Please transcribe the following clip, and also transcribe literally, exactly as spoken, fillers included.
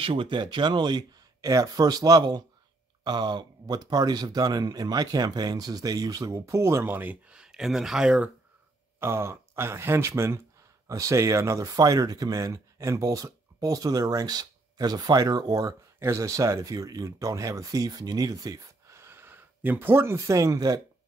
Issue with that. Generally, at first level, uh, what the parties have done in, in my campaigns is they usually will pool their money and then hire uh, a henchman, uh, say another fighter, to come in and bolster, bolster their ranks as a fighter, or, as I said, if you, you don't have a thief and you need a thief. The important thing that